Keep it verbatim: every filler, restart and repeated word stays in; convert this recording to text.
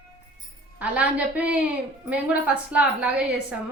అలా అని చెప్పి మేము కూడా ఫస్ట్లో అట్లాగే చేసాము.